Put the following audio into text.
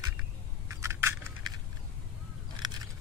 (no speech)